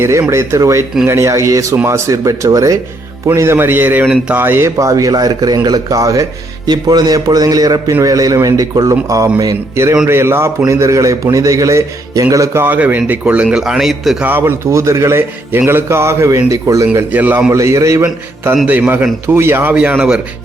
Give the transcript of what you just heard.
உம்முடைய திருவயிற்றின் கனியாகிய இயேசு ஆசீர் பெற்றவரே. புனித மரியே இறைவனின் தாயே, பாவிகளாயிருக்கிற எங்களுக்காக இப்பொழுது எப்பொழுது எங்கள் இறப்பின் வேளையிலும் வேண்டிக் கொள்ளும். ஆமேன். இறைவனுடைய எல்லா புனிதர்களே, புனிதைகளே எங்களுக்காக வேண்டிக் கொள்ளுங்கள். அனைத்து காவல் தூதர்களே எங்களுக்காக வேண்டிக் கொள்ளுங்கள். எல்லாம் வல்ல இறைவன், தந்தை, மகன், தூய ஆவியானவர்.